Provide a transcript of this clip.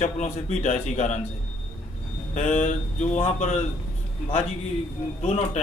चप्पलों से पीटा इसी कारण से। फिर जो वहाँ पर भाजी की दोनों।